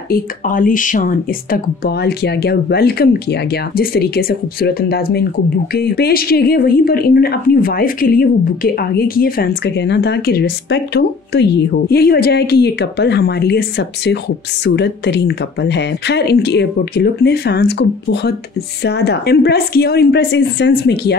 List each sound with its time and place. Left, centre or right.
0.1 s a woman's voice: left